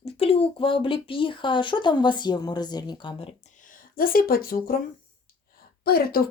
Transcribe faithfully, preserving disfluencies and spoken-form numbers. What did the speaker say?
Клюква, обліпіха, що там у вас є в морозильній камері. Засипати цукром, перетовкти.